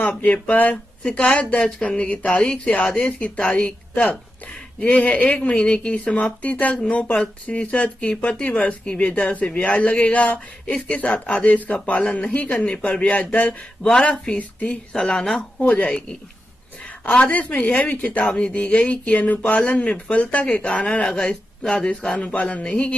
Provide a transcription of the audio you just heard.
मुआवजे पर शिकायत दर्ज करने की तारीख से आदेश की तारीख तक, ये है 1 महीने की समाप्ति तक 9% की प्रति वर्ष की दर से ब्याज लगेगा। इसके साथ आदेश का पालन नहीं करने पर ब्याज दर 12% सालाना हो जाएगी। आदेश में यह भी चेतावनी दी गई कि अनुपालन में विफलता के कारण अगर इस आदेश का अनुपालन नहीं किया।